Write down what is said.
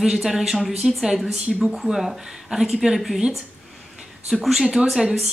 Végétal riche en glucides, ça aide aussi beaucoup à récupérer plus vite. Se coucher tôt, ça aide aussi.